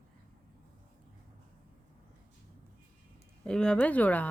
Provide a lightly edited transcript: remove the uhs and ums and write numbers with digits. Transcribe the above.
এইভাবে জোড়া।